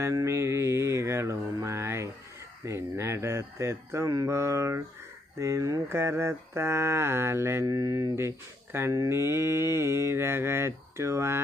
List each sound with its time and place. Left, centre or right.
0.0 s mantra: right
2.6 s speech: right
5.4 s mantra: right
7.6 s mantra: right